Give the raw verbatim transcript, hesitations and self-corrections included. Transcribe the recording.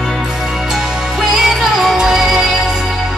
With always.